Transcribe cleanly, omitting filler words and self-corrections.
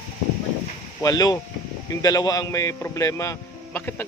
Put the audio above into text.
Walo. Yung dalawa ang may problema. Bakit